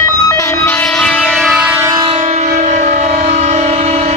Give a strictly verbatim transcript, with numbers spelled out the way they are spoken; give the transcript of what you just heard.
(no speech)